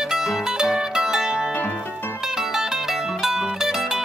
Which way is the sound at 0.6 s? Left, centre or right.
Centre.